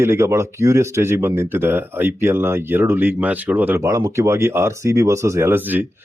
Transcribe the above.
ಈಗ ಬಹಳ ಕ್ಯೂರಿಯಸ್ ಸ್ಟೇಜಿಗೆ ಬಂದು ನಿಂತಿದೆ. ಐಪಿಎಲ್ ನ ಎರಡು ಲೀಗ್ ಮ್ಯಾಚ್ಗಳು, ಅದರಲ್ಲಿ ಬಹಳ ಮುಖ್ಯವಾಗಿ RCB versus LSG.